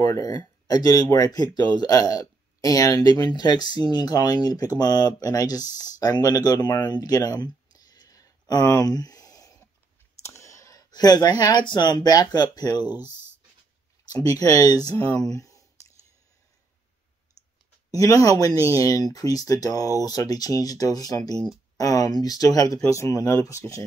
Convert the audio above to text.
Order. I did it where I picked those up. And they've been texting me and calling me to pick them up. And I'm going to go tomorrow and get them. Because I had some backup pills. Because, you know how when they increase the dose or they change the dose or something, you still have the pills from another prescription.